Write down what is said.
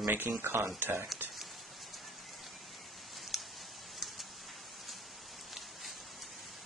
Making contact.